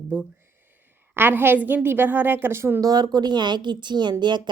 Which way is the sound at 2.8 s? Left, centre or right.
Right.